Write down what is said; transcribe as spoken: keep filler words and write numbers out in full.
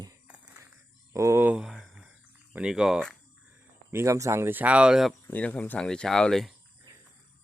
โอ้ วันนี้ก็ มีคำสั่งแต่เช้าเลยครับ มีคำสั่งแต่เช้าเลย